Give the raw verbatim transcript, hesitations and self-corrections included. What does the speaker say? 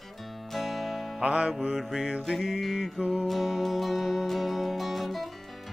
I would really go.